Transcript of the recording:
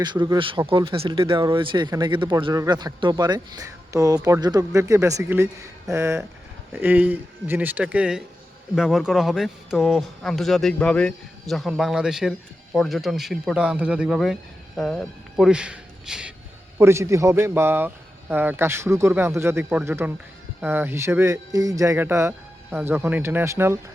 শুরু করে সকল ফ্যাসিলিটি দেওয়া রয়েছে। এখানে কিন্তু পর্যটকরা থাকতেও পারে। তো পর্যটকদেরকে বেসিক্যালি এই জিনিসটাকে ব্যবহার করা হবে। তো আন্তর্জাতিকভাবে যখন বাংলাদেশের পর্যটন শিল্পটা আন্তর্জাতিকভাবে পরিচিতি হবে বা কাজ শুরু করবে আন্তর্জাতিক পর্যটন হিসেবে, এই জায়গাটা যখন ইন্টারন্যাশনাল।